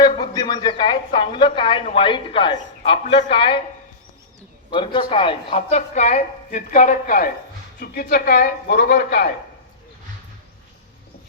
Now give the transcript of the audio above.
बुद्धी म्हणजे काय? चांगलं काय आणि वाईट काय, आपलं काय, वर्ग काय, घातक काय, हितकारक काय, चुकीचं काय, बरोबर काय.